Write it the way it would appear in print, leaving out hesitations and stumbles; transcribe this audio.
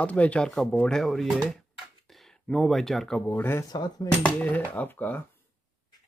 7x4 का board है और ये 9x4 का बोर्ड है। साथ में ये है आपका।